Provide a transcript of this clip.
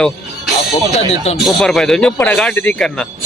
30 ರೂಪಾಯಿ ಒಂಜಿ ಉಪ್ಪಡ ಗಾಡಿ ದಿಕ್ಕನ್ನ.